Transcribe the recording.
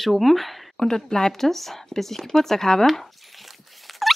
Geschoben. Und dort bleibt es, bis ich Geburtstag habe.